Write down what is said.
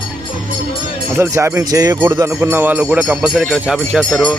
అసలు షాపింగ్ చేయకూడదు అనుకున్న వాళ్ళు కూడా కంపల్సరీ ఇక్కడ షాపింగ్ చేస్తారు.